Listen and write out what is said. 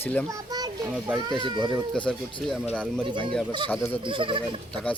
ছিলাম, আমার বাড়িতে এসে ঘরে অত্যাচার করছে, আমার আলমারি ভাঙে আবার ৭,২০০ টাকা।